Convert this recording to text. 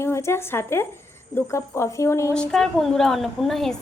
হয়েছে, সাথে 2 কাপ কফিও নিয়ে। নমস্কার বন্ধুরা, অন্নপূর্ণা।